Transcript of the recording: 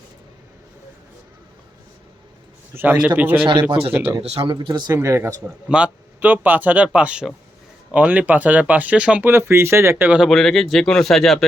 সামনে পিছনে কিন্তু খুব সুন্দর। এটা সামনে পিছনে সেম লেয়ারে কাজ করা। মাত্র 5500, অনলি 5500, সম্পূর্ণ ফ্রি সাইজ। একটা কথা বলে রাখি, যে কোনো সাইজে আপনার।